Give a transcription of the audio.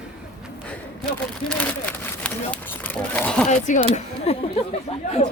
아, 지금 안.